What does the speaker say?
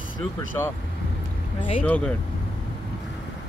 Super soft. Right? So good.